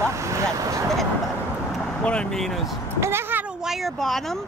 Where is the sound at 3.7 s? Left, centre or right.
Centre.